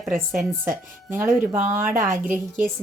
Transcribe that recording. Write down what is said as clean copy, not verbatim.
Presence, നിങ്ങളെ ഒരുപാട് ആഗ്രഹിക്കുക.